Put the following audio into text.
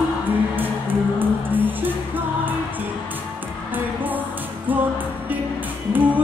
ที่ฉันคอยจะ ให้พบคนที่หัว